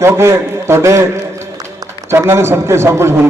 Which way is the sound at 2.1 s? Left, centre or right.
Right.